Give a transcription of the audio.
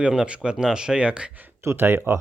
Na przykład nasze, jak tutaj, o,